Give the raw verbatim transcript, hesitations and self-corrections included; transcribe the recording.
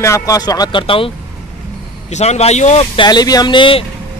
मैं आपका स्वागत करता हूं। किसान भाइयों, पहले भी हमने।